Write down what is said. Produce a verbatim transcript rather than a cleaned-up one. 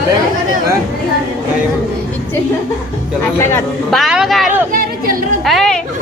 అట్లా కాదు. బావగారు. ఏయ్.